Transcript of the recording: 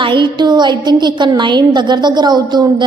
Night I think ఇక్కడ 9 దగ్గర దగ్గర అవుతూ ఉంది.